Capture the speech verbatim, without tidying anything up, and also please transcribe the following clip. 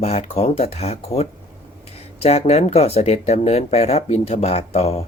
บาทของตถาคต จากนั้นก็เสด็จดำเนินไปรับบิณฑบาตต่อ